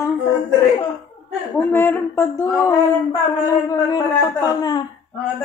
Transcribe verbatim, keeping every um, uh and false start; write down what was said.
Two, three. Oh, meron pa doon. Oh, meron pa, meron pa Meron pa pala to. pala. Oh,